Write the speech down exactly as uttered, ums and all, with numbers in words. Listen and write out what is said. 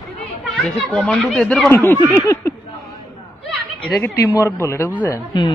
দেশে কমান্ডো তো এদের বানানো উচিত। এটাকে টিম ওয়ার্ক বলে, এটা বুঝেন? হুম।